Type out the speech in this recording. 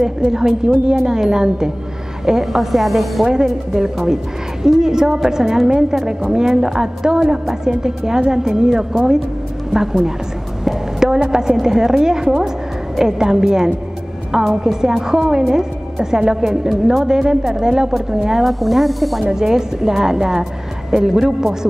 De los 21 días en adelante, o sea, después del COVID. Y yo personalmente recomiendo a todos los pacientes que hayan tenido COVID vacunarse. Todos los pacientes de riesgos también, aunque sean jóvenes, o sea, lo que no deben perder la oportunidad de vacunarse cuando llegue el grupo, su